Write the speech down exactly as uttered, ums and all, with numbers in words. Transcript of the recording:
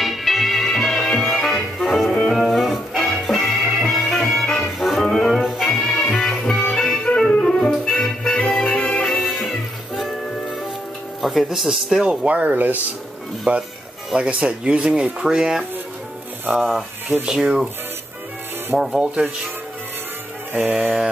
Okay, this is still wireless, but like I said, using a preamp uh, gives you more voltage and